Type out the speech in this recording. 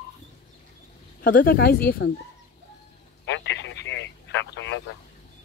حضرتك عايز إيه يا فندم؟ وانت اسمك إيه صاحبة النظر؟